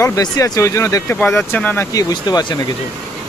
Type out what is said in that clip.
জল বেশি আছে, ওই জন্য দেখতে পাওয়া যাচ্ছে না নাকি বুঝতে পারছে না কিছু।